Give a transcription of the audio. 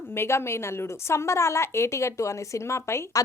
Mega మేనల్లుడు. సంబరాల ఏటిగట్టు అనే సినిమాపై.